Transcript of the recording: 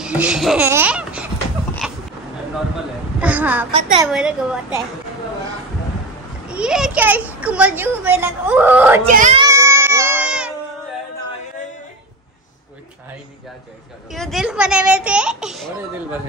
Normal है। हाँ पता है मेरे को, पता है। ये क्या इसको मजबूर में लगा। ओ कोई था ही नहीं, क्या चैट का। ये दिल बने हुए थे। बड़े दिल बने।